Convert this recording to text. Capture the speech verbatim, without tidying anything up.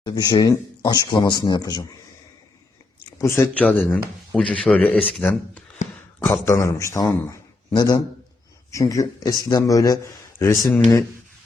Bir şeyin açıklamasını yapacağım. Bu seccadenin ucu şöyle eskiden katlanırmış, tamam mı? Neden? Çünkü eskiden böyle resimli.